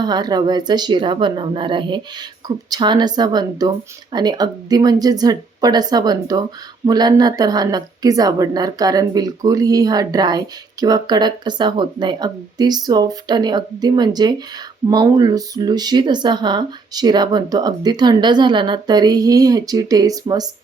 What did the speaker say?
हा रव्याचा शिरा बनवणार आहे. खूप छान असा बनतो आणि अगदी म्हणजे झटपट असा बनतो. मुलांना तर हा नक्कीच आवडणार, कारण बिलकुलही हा ड्राय किंवा कडक असा होत नाही. अगदी सॉफ्ट आणि अगदी म्हणजे मऊ लुसलुशीत असा हा शिरा बनतो. अगदी थंड झाला ना तरीही ह्याची टेस्ट मस्त.